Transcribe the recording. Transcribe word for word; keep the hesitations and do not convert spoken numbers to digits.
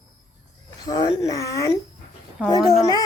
ฮอนหนาน ฮอน โดนะ